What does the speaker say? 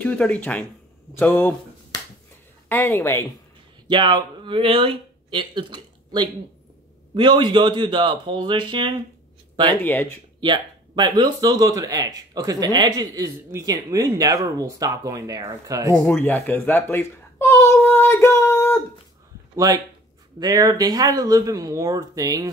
2:30 chime. So, anyway. Yeah, really? It's like, we always go to the Polesian. And the Edge. Yeah, but we'll still go to the Edge. Because the Edge is we never will stop going there. Because oh, yeah, because that place, oh my god! Like, they had a little bit more things.